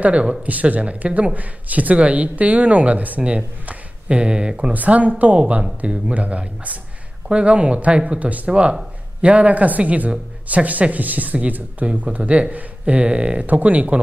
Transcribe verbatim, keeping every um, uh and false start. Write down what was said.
タレは一緒じゃないけれども質がいいっていうのがですね、えー、この三等番っていう村があります。これがもうタイプとしては柔らかすぎずシャキシャキしすぎずということで、えー、特にこの。